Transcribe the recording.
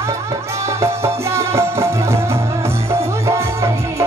जा, जा, भुला।